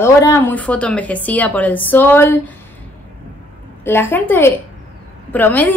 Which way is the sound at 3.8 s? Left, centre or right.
Centre.